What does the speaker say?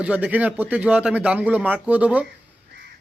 জোড়া দেখে নিন, আর প্রত্যেক জোড়াতে আমি দামগুলো মার্ক করে দেবো।